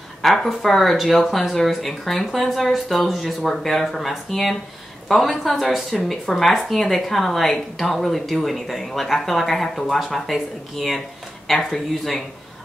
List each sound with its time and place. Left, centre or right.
0.2 s speech: centre